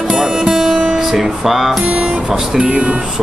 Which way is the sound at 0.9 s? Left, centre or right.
Centre.